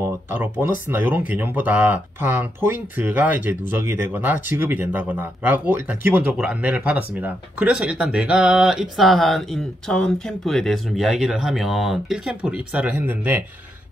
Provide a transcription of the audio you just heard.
따로 보너스나 이런 개념보다 쿠팡 포인트가 이제 누적이 되거나 지급이 된다거나 라고 일단 기본적으로 안내를 받았습니다. 그래서 일단 내가 입사한 인천 캠프에 대해서 좀 이야기를 하면 1캠프로 입사를 했는데,